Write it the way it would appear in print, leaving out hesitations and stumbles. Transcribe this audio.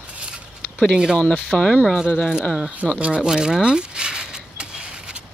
Putting it on the foam rather than, not the right way around.